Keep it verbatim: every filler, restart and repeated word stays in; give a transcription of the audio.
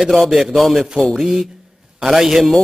را به اقدام فوری علیه.